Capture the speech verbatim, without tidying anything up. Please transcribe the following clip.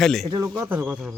খাইলে। এটা লোক কথার কথা।